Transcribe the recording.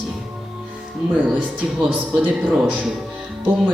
Милості, Господи, прошу, помилуй.